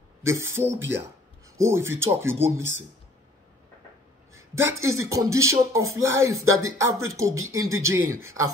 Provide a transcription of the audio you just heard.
The phobia. Oh, if you talk, you go missing. That is the condition of life that the average Kogi indigene are.